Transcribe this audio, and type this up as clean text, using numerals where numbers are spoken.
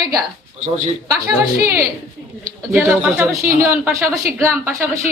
জায়গা, পাশাপাশি জেলা, পাশাপাশি ইউনিয়ন, পাশাপাশি গ্রাম, পাশাপাশি।